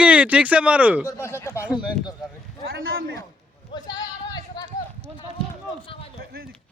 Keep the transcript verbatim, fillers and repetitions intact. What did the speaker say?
ঠিক সে মারো।